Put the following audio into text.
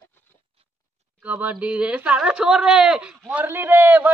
कबड्डी रे साला छोड़ रे मरली रे।